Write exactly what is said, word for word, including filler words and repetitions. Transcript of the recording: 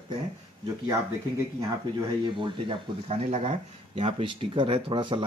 हैं, जो कि आप देखेंगे कि यहाँ पे जो है ये वोल्टेज आपको दिखाने लगा है। यहाँ पे स्टिकर है थोड़ा सा।